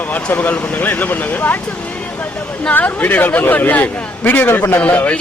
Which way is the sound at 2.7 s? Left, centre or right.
Left.